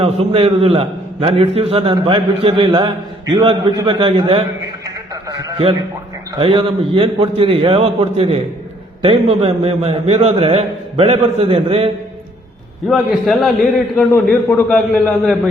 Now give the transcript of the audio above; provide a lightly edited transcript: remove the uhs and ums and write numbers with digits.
ನಾವು ಸುಮ್ಮನೆ ಇರೋದಿಲ್ಲ. ನಾನು ಇಷ್ಟು ದಿವಸ ನಾನು ಬಾಯಿ ಬಿಚ್ಚಿರಲಿಲ್ಲ, ಇವಾಗ ಬಿಚ್ಚಬೇಕಾಗಿದೆ. ಕೇಳಿ, ಅಯ್ಯೋ, ನಮ್ಗೆ ಏನು ಕೊಡ್ತೀರಿ, ಯಾವಾಗ ಕೊಡ್ತೀರಿ? ಟೈಮ್ ಮೀರೋದ್ರೆ ಬೆಳೆ ಬರ್ತದೇನ್ರಿ? ಇವಾಗ ಇಷ್ಟೆಲ್ಲ ನೀರು ಇಟ್ಕೊಂಡು ನೀರು ಕೊಡೋಕ್ಕಾಗಲಿಲ್ಲ ಅಂದರೆ.